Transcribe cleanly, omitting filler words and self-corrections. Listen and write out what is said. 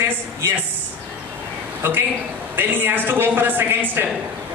Says yes. Okay, then he has to go for a second step.